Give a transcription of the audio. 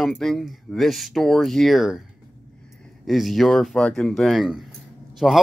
Something, this store here is your fucking thing. So how